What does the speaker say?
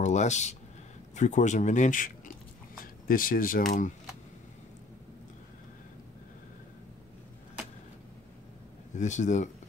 Or less, 3/4 of an inch. This is the